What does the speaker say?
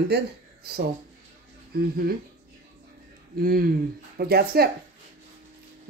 So, But that's it.